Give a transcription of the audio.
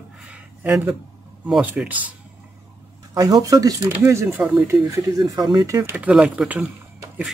and the MOSFETs. I hope so this video is informative. If it is informative, hit the like button. If